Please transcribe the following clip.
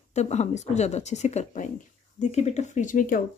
तब हम इसको ज़्यादा अच्छे से कर पाएंगे। देखिए बेटा, फ्रिज में क्या होता